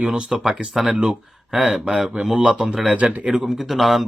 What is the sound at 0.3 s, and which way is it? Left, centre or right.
Speech, centre.